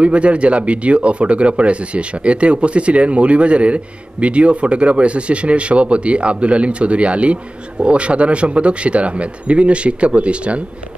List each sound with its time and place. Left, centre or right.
0.0 s speech: right